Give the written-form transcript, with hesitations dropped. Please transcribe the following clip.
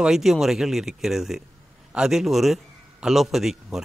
வைத்திய முறைகள் இருக்கிறது. அதில் ஒரு அலோபதிக் முறை.